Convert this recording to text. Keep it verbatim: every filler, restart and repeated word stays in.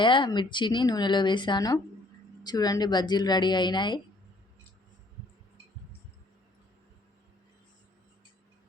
మిర్చిని నూనెలో వేసాను. చూడండి, బజ్జీలు రెడీ అయినాయి.